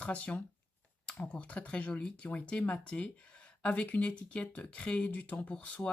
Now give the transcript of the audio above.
Encore très très jolies, qui ont été matées avec une étiquette créer du temps pour soi.